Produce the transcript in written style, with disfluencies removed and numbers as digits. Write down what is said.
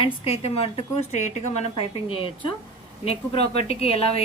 హ్యాండ్స్కి అయితే మటుకు స్ట్రైట్గా మనం పైపింగ్ చేయొచ్చు. నెక్ ప్రాపర్టీకి ఎలా.